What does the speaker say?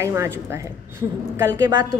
Time आ चुका है। कल के बाद।